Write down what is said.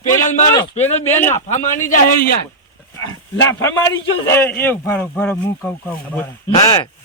પેલા મારો પેલો બે નાફા માની જાય યાર. લાફા મારી ગયો છે. એ ઉભા રહો, ઉભા રહો, હું કહું ઉભા રહો. હા.